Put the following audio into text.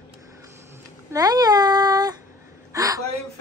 Leia!